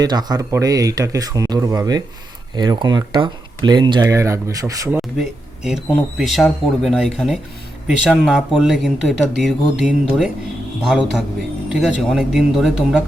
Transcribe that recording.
রাখার পরে এইটাকে সুন্দরভাবে এরকম একটা প্লেন জায়গায় রাখবে সবসময়। এর কোনো প্রেশার পড়বে না এখানে। প্রেশার না পড়লে কিন্তু এটা দীর্ঘদিন ধরে ভালো থাকবে, ঠিক আছে? অনেক দিন ধরে তোমরা।